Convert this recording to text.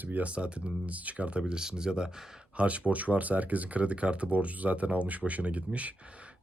Bir yaz tatilinizi çıkartabilirsiniz ya da harç borç varsa, herkesin kredi kartı borcu zaten almış başına gitmiş.